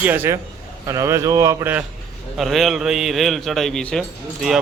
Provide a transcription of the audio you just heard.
ગયા છે. અને હવે જો આપણે રેલ રહી, રેલ ચડાવી છે. તે.